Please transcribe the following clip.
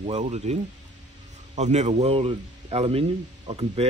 Weld it in. I've never welded aluminium. I can barely.